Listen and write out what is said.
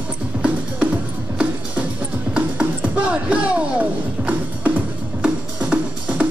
Backland.